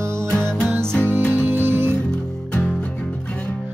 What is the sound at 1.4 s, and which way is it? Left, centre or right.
Music, right.